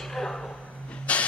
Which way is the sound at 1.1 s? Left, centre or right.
Left.